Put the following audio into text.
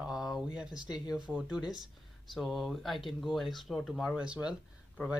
We have to stay here for 2 days, so I can go and explore tomorrow as well, provided.